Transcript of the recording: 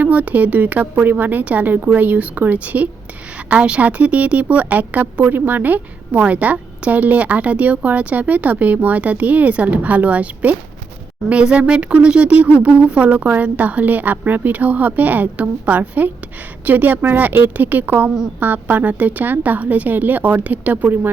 মধ্যে 2 কাপ পরিমাণে চালের গুঁড়া ইউজ করেছি, আর সাথে দিয়ে দিব 1 কাপ পরিমাণে ময়দা। চাইলে আটা দিয়েও করা যাবে, তবে ময়দা দিয়ে রেজাল্ট ভালো আসবে। মেজারমেন্টগুলো যদি হুবহু ফলো করেন তাহলে আপনার পিঠাও হবে একদম পারফেক্ট। যদি আপনারা এর থেকে কম মাপ বানাতে চান তাহলে চাইলে অর্ধেকটা পরিমাণ।